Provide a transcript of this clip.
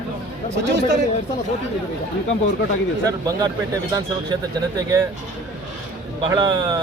ಸಚಿವ ಸ್ಥಾನ ಅನುಕಂಪ ವರ್ಕೌಟ್ ಆಗಿದೆ. ಸರ್, ಬಂಗಾರಪೇಟೆ ವಿಧಾನಸಭಾ ಕ್ಷೇತ್ರ ಜನತೆಗೆ ಬಹಳ.